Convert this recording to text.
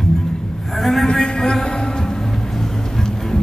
I remember it well.